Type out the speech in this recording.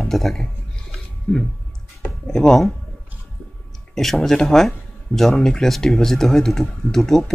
নামতে থাকে। এবং এ সময় যেটা হয়, জনন নিউক্লিয়াসটি বিভাজিত হয়ে দুটো দুটো।